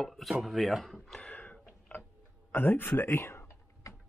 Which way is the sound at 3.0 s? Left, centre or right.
Left.